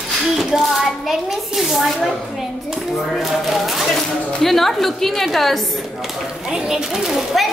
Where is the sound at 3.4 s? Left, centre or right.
Centre.